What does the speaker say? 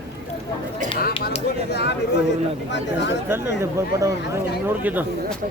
चाललं ना पटावर घेतो.